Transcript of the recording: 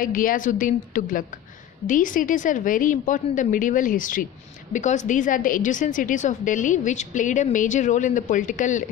Ghiyasuddin Tughlaq. These cities are very important in the medieval history because these are the adjacent cities of Delhi which played a major role in the political